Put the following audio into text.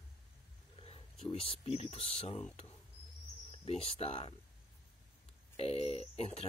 Que o Espírito Santo vem estar entrando.